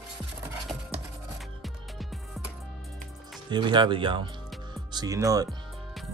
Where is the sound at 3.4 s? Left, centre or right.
Centre.